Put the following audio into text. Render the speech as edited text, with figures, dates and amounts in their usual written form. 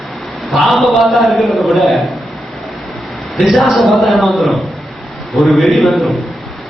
பாம்பை பார்த்தா இருக்கிறத விட பிசாசை பார்த்தா என்ன வந்துடும்? ஒரு வெறி வந்துடும்.